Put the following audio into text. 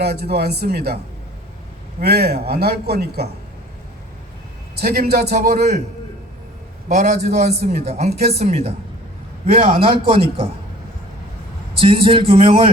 말하지도 않습니다. 왜 안 할 거니까. 책임자 처벌을 말하지도 않습니다. 않겠습니다. 왜 안 할 거니까. 진실규명을.